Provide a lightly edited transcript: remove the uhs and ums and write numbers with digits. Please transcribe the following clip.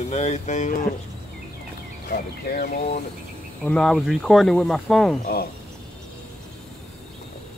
And everything on it. Got the camera on it. Oh no, I was recording it with my phone. Oh.